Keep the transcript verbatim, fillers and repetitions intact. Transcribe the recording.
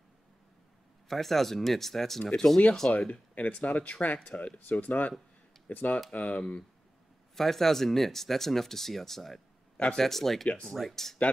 five thousand nits, that's enough. It's only a H U D, and it's not a tracked H U D, so it's not, it's not, um... five thousand nits, that's enough to see outside. Like, that's like yes. bright. That.